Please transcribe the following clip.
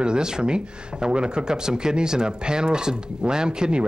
Rid of this for me, and we're going to cook up some kidneys in a pan-roasted lamb kidney.